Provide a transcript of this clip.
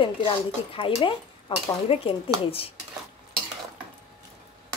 ଏମିତି ରାନ୍ଧିକି ଖାଇବେ ଆଉ କହିବେ କେମିତି ହେଇଛି।